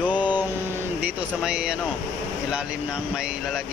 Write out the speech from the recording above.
Yung dito sa may ano, ilalim ng may lalagyan.